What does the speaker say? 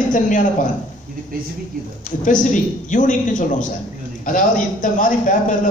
தனித்தன்மையான பலன். இது ஸ்பெசிஃபிக், இது ஸ்பெசிஃபிக் யூனிக்னு சொல்றோம் சார். அதாவது இந்த மாதிரி பேப்பர்ல.